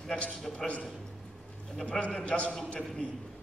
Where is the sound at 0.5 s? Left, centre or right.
Left.